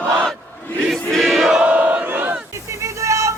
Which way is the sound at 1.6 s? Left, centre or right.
Right.